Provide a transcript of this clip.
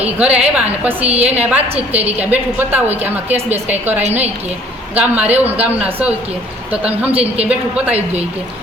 એ ઘરે આવ્યા અને પછી એને વાતચીત કરી કે આ બેઠું પતાવો કે આમાં કેસ બેસ કાંઈ કરાય નહીં કે ગામમાં રહેવું ને ગામના સૌ કે તો તમે સમજીને કે બેઠું પતાવી દો કે.